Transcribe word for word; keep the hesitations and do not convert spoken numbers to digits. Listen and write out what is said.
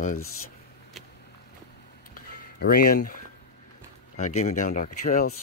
Was I ran uh, Gaming Down Darker Trails.